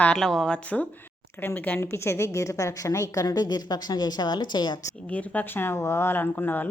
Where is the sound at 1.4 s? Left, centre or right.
Left.